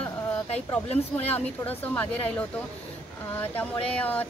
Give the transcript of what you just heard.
काही प्रॉब्लेम्समुळे आम्ही थोडंसं मागे राहिलो होतो, त्यामुळे.